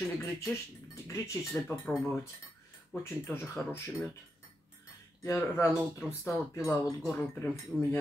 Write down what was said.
Гречичный попробовать. Очень тоже хороший мед. Я рано утром встала, пила, вот горло прям у меня.